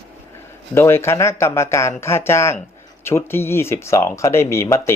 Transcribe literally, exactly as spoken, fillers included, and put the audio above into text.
โดยคณะกรรมการค่าจ้างชุดที่ ยี่สิบสอง เขาได้มีมติ